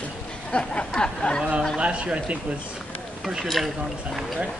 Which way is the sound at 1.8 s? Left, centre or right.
Right.